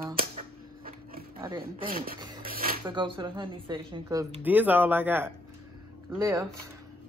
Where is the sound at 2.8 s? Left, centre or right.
Centre.